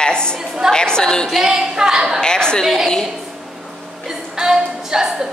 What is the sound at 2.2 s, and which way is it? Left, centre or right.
Speech, centre.